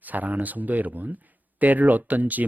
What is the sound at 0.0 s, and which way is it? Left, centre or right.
Speech, right.